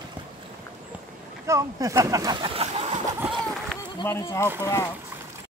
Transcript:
Come on. You might need to help her out.